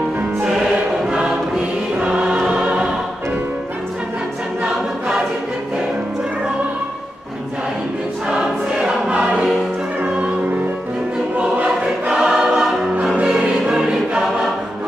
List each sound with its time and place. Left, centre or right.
2.0 s choir: centre
10.0 s music: centre
12.1 s choir: centre